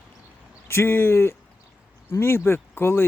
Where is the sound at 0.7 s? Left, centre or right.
Left.